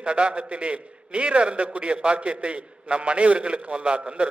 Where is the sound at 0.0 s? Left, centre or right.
Right.